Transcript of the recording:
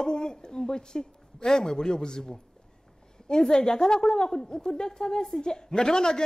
Obumu. Mbuki? Mwe buli obuzibu. Nze njagala kulaba ku Dr. Besigye. Nga tebanagenda.